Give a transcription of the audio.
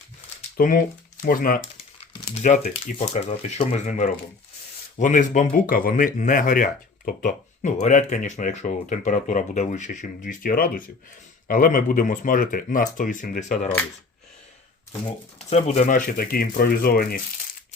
Тому можна взяти і показати, що ми з ними робимо. Вони з бамбука, вони не горять. Тобто, ну, горять, звісно, якщо температура буде вища, ніж 200 градусів, але ми будемо смажити на 180 градусів. Тому це буде наші такі імпровізовані.